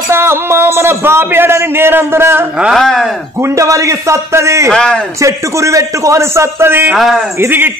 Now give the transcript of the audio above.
అమ్మ మన బాబేడని నేనందున గుండె వలిగి సత్తది, చెట్టు కురి పెట్టుకొని సత్తది. ఇది.